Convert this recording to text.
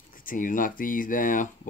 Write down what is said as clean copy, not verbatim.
Continue to knock these down.